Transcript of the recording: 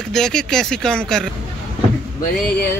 देखिए कैसी काम कर रहे।